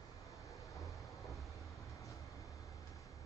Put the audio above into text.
(no speech)